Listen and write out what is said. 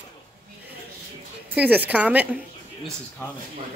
Who's this, Comet? This is Comet.